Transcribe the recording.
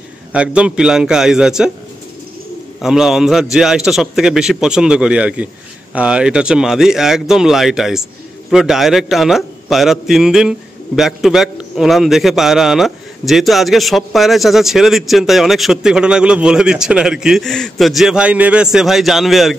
একদম পিলাঙ্কা আইস আছে। আমরা অন্ধ্রার যে আইসটা সব থেকে বেশি পছন্দ করি আর কি। আর এটা হচ্ছে মাদি, একদম লাইট আইস, পুরো ডাইরেক্ট আনা পায়রা, 3 দিন back to back ওনান দেখে পায়রা আনা। যেহেতু আজকে সব পায়রাই চাচা ছেড়ে দিচ্ছেন, তাই অনেক সত্যি ঘটনাগুলো বলে দিচ্ছেন আর কি। তো যে ভাই নেবে সে ভাই জানবে আর কি।